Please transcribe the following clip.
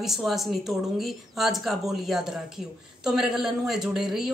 विश्वास नहीं तोड़ूंगी। आज का बोल याद राखियो। तो मेरे गैल नुए जुड़े रहियो।